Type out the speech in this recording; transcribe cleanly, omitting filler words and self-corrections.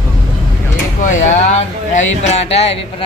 देखो यार, heavy paratha, heavy paratha.